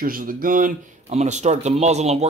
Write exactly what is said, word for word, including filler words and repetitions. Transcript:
Of the gun. I'm gonna start at the muzzle and work.